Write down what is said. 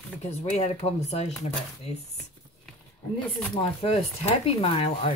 Because we had a conversation about this. And this is my first Happymail